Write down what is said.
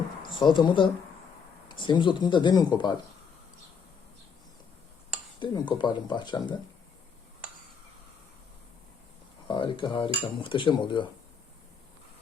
Salatamı da semizotumu da demin kopardım. Demin kopardım bahçemden. Harika harika, muhteşem oluyor.